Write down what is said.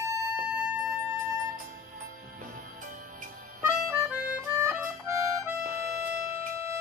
(no speech)